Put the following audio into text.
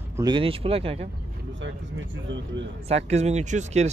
Puliga nechi pul ekan, aka? 8300 dan o'tib beramiz. 8300.